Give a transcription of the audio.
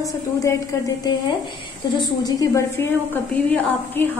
सा दूध ऐड कर देते हैं। तो जो सूजी की बर्फी है वो कभी भी आपकी।